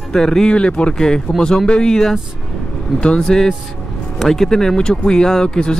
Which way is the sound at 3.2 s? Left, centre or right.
Centre.